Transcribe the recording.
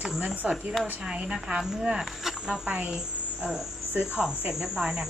ถึงเงินสดที่เราใช้นะคะ เมื่อเราไป ซื้อของเสร็จเรียบร้อยเนี่ย